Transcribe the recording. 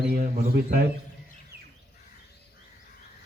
Manubhai Saheb.